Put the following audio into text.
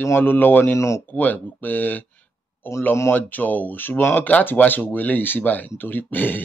Wọ́n ló lọ́wọ́ nínú ikú ẹ̀ wípé òun lọ́mọ jọ ò, ṣùgbọ́n láti wá ṣe òwe eléyìí sí báyìí nítorí pé.